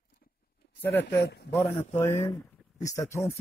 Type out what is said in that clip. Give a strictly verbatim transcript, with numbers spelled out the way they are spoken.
Szeretett barátaim, tisztelt honfitársaim!